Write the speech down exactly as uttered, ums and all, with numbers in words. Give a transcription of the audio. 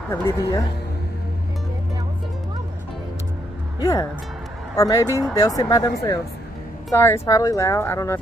Olivia. Yeah. Or maybe they'll sit by themselves. Sorry, it's probably loud. I don't know if